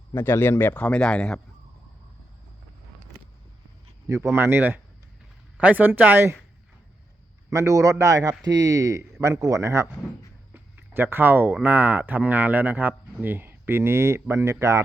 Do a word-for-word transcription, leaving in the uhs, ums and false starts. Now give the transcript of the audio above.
น่าจะเลียนแบบเขาไม่ได้นะครับ อยู่ประมาณนี้เลย ใครสนใจ มาดูรถได้ครับที่บ้านกรวดนะครับ จะเข้าหน้าทำงานแล้วนะครับ นี่ ปีนี้บรรยากาศ